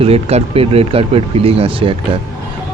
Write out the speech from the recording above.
Red carpet feeling আসছে একটা।